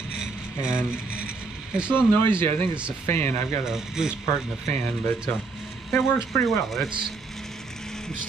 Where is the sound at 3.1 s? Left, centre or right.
Left.